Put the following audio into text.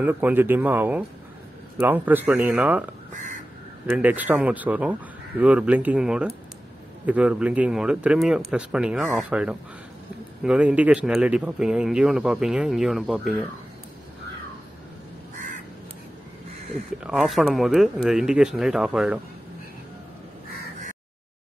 வந்து கொஞ்சம் டிம் ஆகும். லாங் ப்ரெஸ் பண்ணிங்கன்னா ரெண்டு எக்ஸ்ட்ரா மோட்ஸ் வரும். இது ஒரு பிளிங்கிங் மோடு, இது ஒரு பிளிங்கிங் மோடு. திரும்பியும் ப்ரெஸ் பண்ணிங்கன்னா ஆஃப் ஆகிடும். இங்கே வந்து இண்டிகேஷன் எல்இடி பார்ப்பீங்க, இங்கேயும் ஒன்று பார்ப்பீங்க, இங்கேயும் ஒன்று பார்ப்பீங்க. ஆஃப் பண்ணும்போது இந்த indication light off ஆகிடும்.